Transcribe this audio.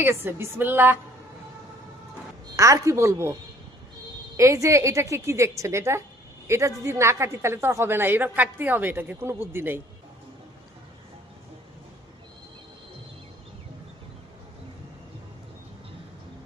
গেছে, বিসমিল্লাহ। আর কি বলবো, এই যে এটাকে কি দেখছেন, এটা এটা যদি না কাটি তাহলে তো আর হবে না, এবার কাটতেই হবে এটাকে, কোনো বুদ্ধি নেই।